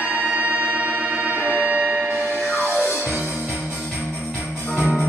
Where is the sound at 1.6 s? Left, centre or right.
Right.